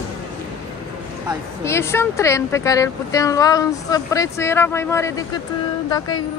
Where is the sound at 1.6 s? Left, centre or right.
Centre.